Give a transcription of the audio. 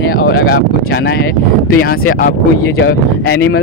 और अगर आपको जाना है तो यहाँ से आपको ये जो एनिमल।